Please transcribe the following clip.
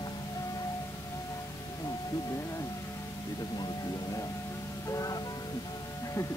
That looks good there, eh? He doesn't want us to go out. Yeah.